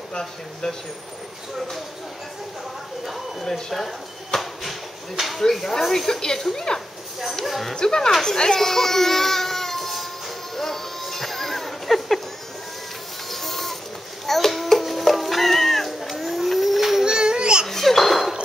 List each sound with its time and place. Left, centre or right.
0.1 s speech: centre
3.4 s a sound: centre
5.4 s speech: centre
7.3 s speech: centre
7.7 s speech: centre
8.1 s baby cry: centre
13.3 s printer: centre
14.2 s cat: centre
17.0 s baby cry: centre
17.6 s a sound: centre